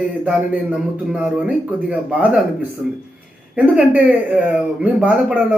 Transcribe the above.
దానిని నమ్ముతున్నారు అని కొద్దిగా బాధ అనిపిస్తుంది. ఎందుకంటే మేము బాధపడాల.